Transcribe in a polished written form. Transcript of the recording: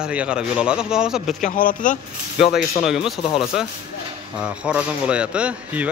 Shahriga qarab yo'l oladi. Xudo xohlasa, bitgan holatida. Bu yoqdagi stanogimiz, xudo xohlasa, Xorazm viloyati Xiva.